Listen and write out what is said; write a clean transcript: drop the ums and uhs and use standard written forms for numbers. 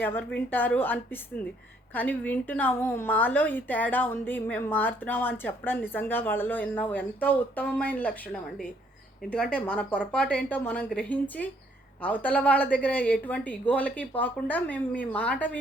ఎవరు వింటారు అనిపిస్తుంది. కానీ వింటున్నాము, మాలో ఈ తేడా ఉంది, మేము మారుతున్నాము అని చెప్పడం నిజంగా వాళ్ళలో ఎంతో ఉత్తమమైన లక్షణం అండి. ఎందుకంటే మన పొరపాటు ఏంటో మనం గ్రహించి అవతల వాళ్ళ దగ్గర ఎటువంటి ఇగోలకి పోకుండా మేము మీ మాట.